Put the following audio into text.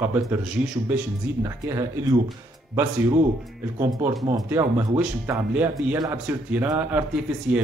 مقابله الرجيش وباش نزيد نحكيها اليوم. باسيرو ال comportement نتاعو ما هوش نتاع ملاعبي يلعب sur terrain artificiel.